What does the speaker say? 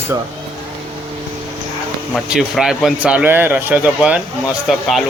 मच्छी फ्राय पण चालू आहे, रशाचं पण मस्त कालू.